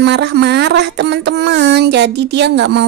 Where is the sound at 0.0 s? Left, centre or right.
Right.